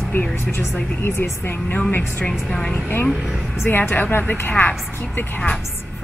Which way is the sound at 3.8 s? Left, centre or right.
Left.